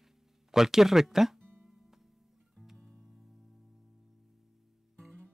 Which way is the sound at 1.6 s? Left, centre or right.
Centre.